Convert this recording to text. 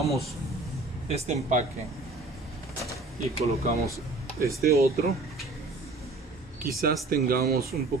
Este empaque y colocamos este otro, quizás tengamos un poco.